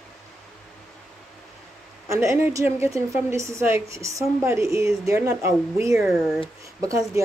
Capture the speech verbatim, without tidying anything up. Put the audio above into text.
And the energy I'm getting from this is like somebody is, they're not aware because they